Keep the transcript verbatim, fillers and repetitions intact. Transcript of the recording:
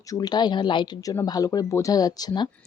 চুলটা এখানে লাইটের জন্য ভালো করে বোঝা যাচ্ছে না।